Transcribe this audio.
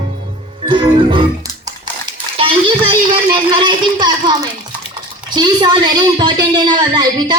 Thank you for your mesmerizing performance. Trees are very important in our life. Without